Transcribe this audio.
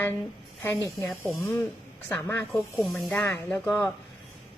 Panic เนี่ยผมสามารถควบคุมมันได้ แล้วก็